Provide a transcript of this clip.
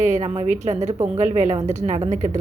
நம்ம வீட்டில் வந்துட்டு பொங்கல் வேலை வந்துட்டு நடந்துக்கிட்டு.